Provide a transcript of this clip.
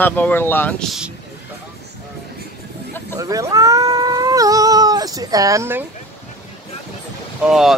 Have our lunch. Si Ann. Oh,